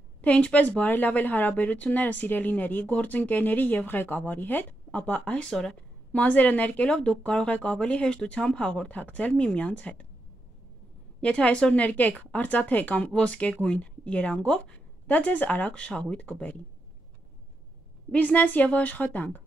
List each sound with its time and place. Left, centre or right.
0.2 s a woman's voice: left
5.5 s speech: centre
6.1 s a woman's voice: left
11.1 s a woman's voice: centre
18.1 s a woman's voice: left